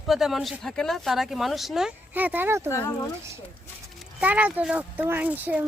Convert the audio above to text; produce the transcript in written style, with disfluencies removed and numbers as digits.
ফুটপাতে মানুষে থাকে না, তারা কি মানুষ নয়? হ্যাঁ, তারাও তো মানুষ, তারা তো রক্ত মাংসের।